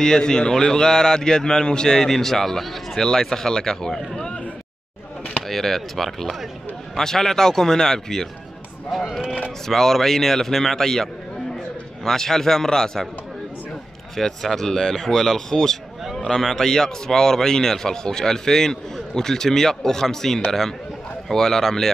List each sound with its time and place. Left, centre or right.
0.0 s a man's voice: centre
5.5 s a man's voice: centre
9.7 s a man's voice: centre
14.1 s a man's voice: centre